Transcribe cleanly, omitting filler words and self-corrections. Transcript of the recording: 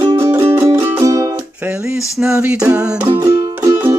Feliz Navidad.